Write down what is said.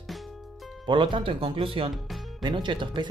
Por lo tanto, en conclusión, de noche estos peces